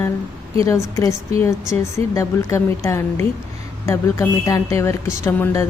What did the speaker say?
ఈరోజు క్రిస్పీ వచ్చేసి డబుల్ కమీటా అండి. డబుల్ కమీటా అంటే ఎవరికి ఇష్టం ఉండదు.